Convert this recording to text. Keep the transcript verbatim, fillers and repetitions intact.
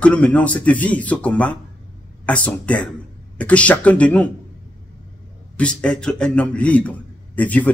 Que nous menons cette vie, ce combat à son terme. Et que chacun de nous puisse être un homme libre et vivre.